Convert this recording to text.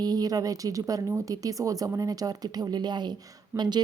ही रव्याची जी बरणी होती तीच ओझं म्हणून याच्यावरती ठेवलेली आहे. म्हणजे.